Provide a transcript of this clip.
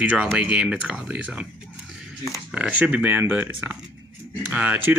You draw late game, it's godly, so should be banned, but it's not. 2.